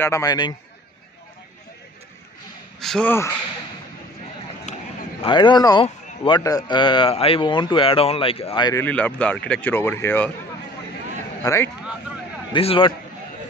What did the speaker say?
Data mining. So I don't know what I want to add on. Like, I really love the architecture over here, right? This is what.